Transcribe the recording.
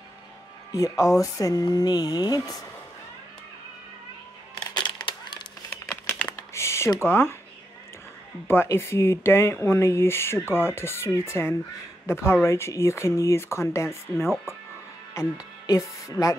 You also need sugar, but if you don't want to use sugar to sweeten the porridge, you can use condensed milk. And if, like